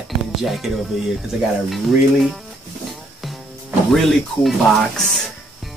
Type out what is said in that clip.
Jacket over here because I got a really, really cool box.